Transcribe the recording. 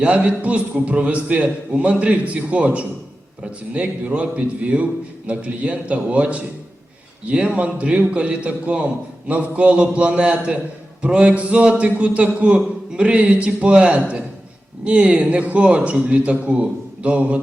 Я відпустку провести у мандрівці хочу. Працівник бюро підвів на клієнта очі. Є мандрівка літаком навколо планети, про екзотику таку мріють і поети. Ні, не хочу в літаку довго.